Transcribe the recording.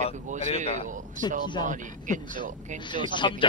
350を下回り、現状300。